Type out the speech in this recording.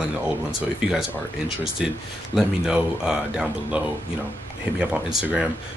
The old one. So if you guys are interested, let me know down below. You know, hit me up on Instagram.